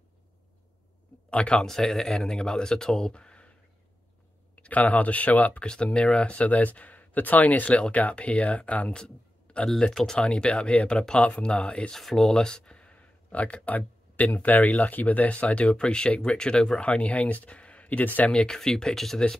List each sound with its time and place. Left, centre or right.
1.3 s speech: left
1.7 s speech: centre; by 3.5 s left
4.6 s speech: left
5.6 s speech: left
7.6 s speech: left
9.5 s a sound: left
10.1 s speech: left
11.9 s speech: centre
12.9 s a sound: left
14.4 s speech: left
17.8 s speech: left
18.3 s speech: left